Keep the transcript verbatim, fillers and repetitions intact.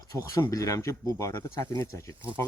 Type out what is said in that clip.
Çoxsun bilirəm ki, bu barədə çətinlik çəkir. Torpaq.